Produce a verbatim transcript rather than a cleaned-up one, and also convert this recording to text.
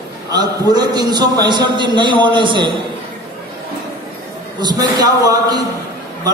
और पूरे तीन सौ पैंसठ दिन नहीं होने से उसमें क्या हुआ कि।